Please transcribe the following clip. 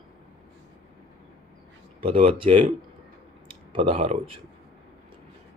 10వ అధ్యాయం 16వ వచనం.